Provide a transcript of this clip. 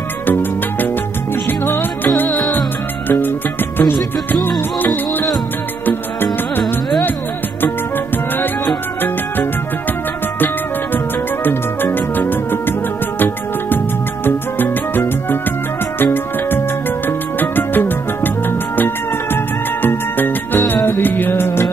يجي نهارك يجيك الدونة. أيوه أيوه.